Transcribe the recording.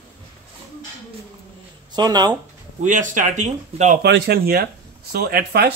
So now we are starting the operation here. So at first